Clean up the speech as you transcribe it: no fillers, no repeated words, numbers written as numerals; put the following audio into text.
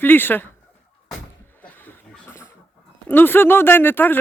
Тепліше. Ну, все одно вдень не так же.